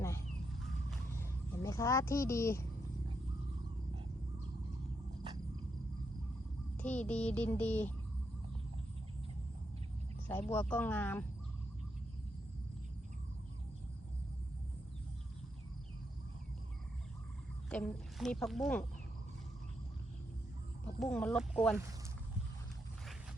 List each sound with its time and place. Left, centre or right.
1.1 s a sound: centre
5.2 s cricket: centre
6.7 s a sound: centre
7.1 s speech: centre
10.2 s speech: centre
17.7 s speech: centre
21.0 s speech: centre